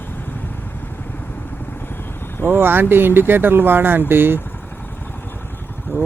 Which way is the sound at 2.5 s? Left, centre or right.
Right.